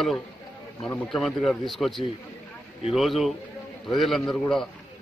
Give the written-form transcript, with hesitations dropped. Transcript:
మన ముఖ్యమంత్రి గారు తీసుకొచ్చి ఈరోజు ప్రజలందరూ కూడా.